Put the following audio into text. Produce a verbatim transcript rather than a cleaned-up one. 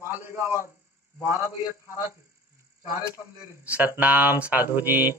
बारह बाई अठारह के चारे सम ले रहे। सतनाम साधु जी।